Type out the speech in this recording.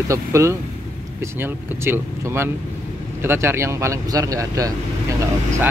Tebel, bijinya lebih kecil. Cuman kita cari yang paling besar nggak ada, ya nggak.